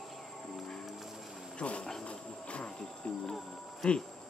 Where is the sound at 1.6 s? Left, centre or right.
Left.